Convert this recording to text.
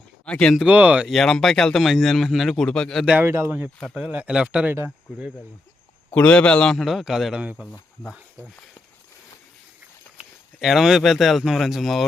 నాకు ఎందుకో ఎడంపైకి వెళ్తే మంచిది అనిపిస్తున్నాడు. కుడిపక్క దేవేటి వెళ్దాం చెప్పి కరెక్ట్గా. లెఫ్ట్ రైటా? కుడివైపు వెళ్దాం. కుడివైపు వెళ్దాం అంటున్నాడు. కాదు, ఎడమవైపు వెళ్దాం. దా. ఎడమవైపు వెళ్తే వెళ్తున్నాం ఫ్రెండ్స్ మా.